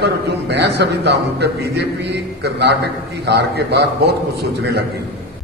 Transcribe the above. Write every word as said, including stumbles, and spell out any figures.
पर जो मैं समझता हूं कि बीजेपी कर्नाटक की हार के बाद बहुत कुछ सोचने लग गई।